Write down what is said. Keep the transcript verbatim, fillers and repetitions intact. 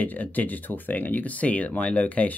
a digital thing, and you can see that my location.